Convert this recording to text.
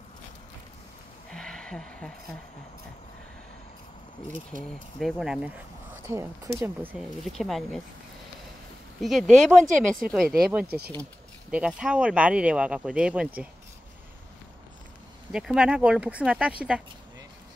이렇게 메고 나면 흐뭇해요. 풀 좀 보세요. 이렇게 많이 맸어. 이게 네 번째 맸을 거예요. 네 번째 지금. 내가 4월 말일에 와갖고 네 번째. 이제 그만하고 얼른 복숭아 땁시다.